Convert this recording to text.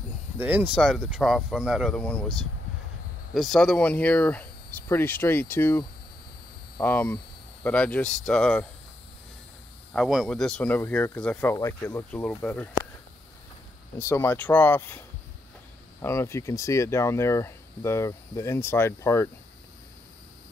The inside of the trough on that other one was, this other one here is pretty straight too. But I went with this one over here because I felt like it looked a little better. And so my trough, I don't know if you can see it down there, the inside part.